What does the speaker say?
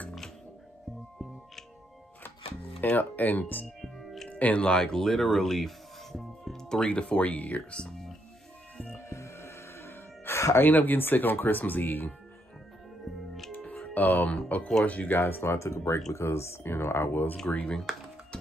And like literally 3 to 4 years. I ended up getting sick on Christmas Eve. Of course, you guys know I took a break because, you know, I was grieving.